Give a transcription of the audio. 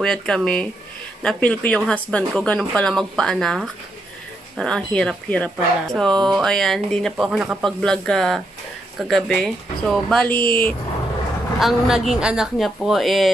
Puyat kami. Na-feel ko yung husband ko, ganun pala magpaanak. Parang ang hirap-hirap pala. So, ayan, hindi na po ako nakapag-vlog kagabi. So, bali, ang naging anak niya po is